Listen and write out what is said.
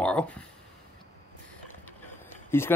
He's going